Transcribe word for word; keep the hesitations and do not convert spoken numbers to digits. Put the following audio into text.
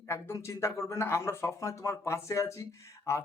একদম চিন্তা করবে না, আমরা সবসময় তোমার পাশে আছি। আর।